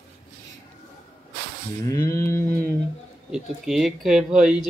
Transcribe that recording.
ये तो केक है भाई।